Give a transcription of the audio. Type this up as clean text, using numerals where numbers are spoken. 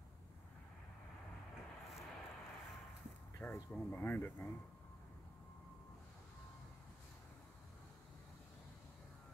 Car's going behind it now.